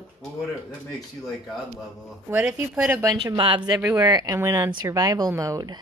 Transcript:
Well, what that makes you like god level. What if you put a bunch of mobs everywhere and went on survival mode?